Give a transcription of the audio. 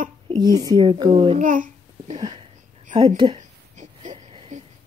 Yes, you're good. Hud.